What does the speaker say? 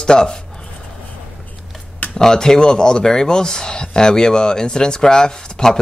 Stuff. A table of all the variables. We have an incidence graph, the